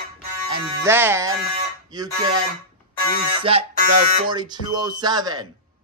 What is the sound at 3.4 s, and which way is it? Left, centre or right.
Music, centre.